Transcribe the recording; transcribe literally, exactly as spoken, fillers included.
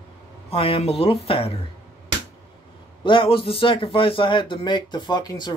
I am a little fatter. That was the sacrifice I had to make to fucking survive.